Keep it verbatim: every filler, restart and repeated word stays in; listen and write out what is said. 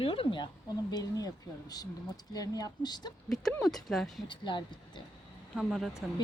Diyorum ya, onun belini yapıyorum şimdi. Motiflerini yapmıştım. Bitti mi motifler? Motifler bitti. Hamarat Hanım.